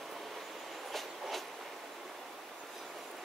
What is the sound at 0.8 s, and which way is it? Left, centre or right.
Train, centre.